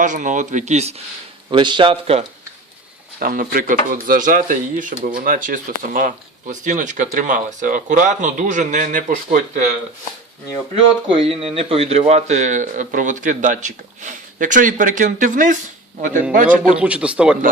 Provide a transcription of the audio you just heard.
Бажано от в якісь лещатка, там, наприклад, от зажати її, щоб вона чисто сама пластиночка трималася. Акуратно, дуже не пошкодьте ні опльотку і не повідривати проводки датчика. Якщо її перекинути вниз, от як бачите, Будет лучше доставать.